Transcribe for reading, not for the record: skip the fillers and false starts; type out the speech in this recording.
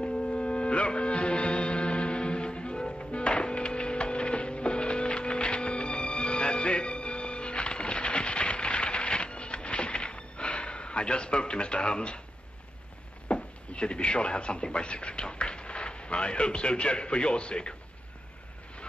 Look. That's it. I just spoke to Mr. Holmes. He said he'd be sure to have something by 6 o'clock. I hope so, Jeff, for your sake.